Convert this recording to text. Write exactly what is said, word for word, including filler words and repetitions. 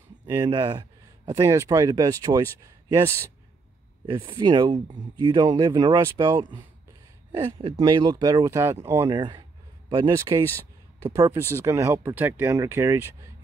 And uh, I think that's probably the best choice. Yes, if you know you don't live in the Rust Belt, eh, it may look better without on there. But in this case, the purpose is gonna help protect the undercarriage.